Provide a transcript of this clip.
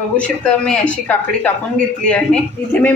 बघू शकता मी अशी काकडी कापून घेतली आहे. इथे मी.